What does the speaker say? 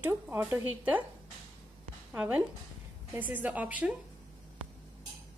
To auto heat the oven. This is the option.